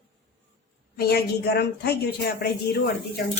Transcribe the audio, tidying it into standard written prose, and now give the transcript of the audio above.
અહીંયા ઘી ગરમ થઈ ગયું છે. આપણે જીરું અડધી ચમચી.